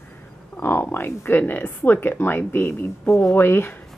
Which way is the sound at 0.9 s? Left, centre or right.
Left.